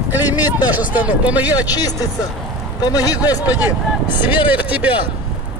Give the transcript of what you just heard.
Клеймит нашу страну. Помоги очиститься. Помоги, Господи, с верой в Тебя.